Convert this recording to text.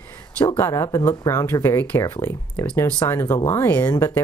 Jill got up and looked round her very carefully. There was no sign of the lion, but there